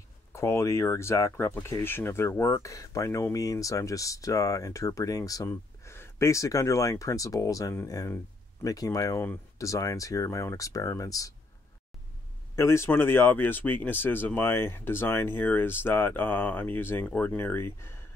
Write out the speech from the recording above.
Quality or exact replication of their work. By no means. I'm just interpreting some basic underlying principles and making my own designs here, my own experiments. At least one of the obvious weaknesses of my design here is that I'm using ordinary